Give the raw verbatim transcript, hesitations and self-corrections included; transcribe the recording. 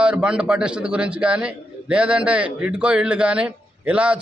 Bund పటిష్టత గురించి కానీ, లేదంటే టిడ్కో ఇళ్ళు కానీ ఇలా.